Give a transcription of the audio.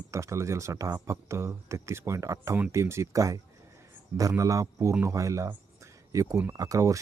असलेला जलसाठा फक्त 33.58 TMC इतका आहे. धरणाला पूर्ण व्हायला एकूण 11 वर्ष.